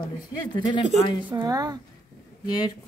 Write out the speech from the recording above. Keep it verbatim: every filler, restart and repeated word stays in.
Ես դրել եմ այստեղ։ Երկու։